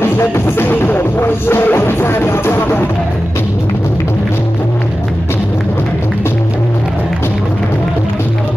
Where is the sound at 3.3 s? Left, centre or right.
Left.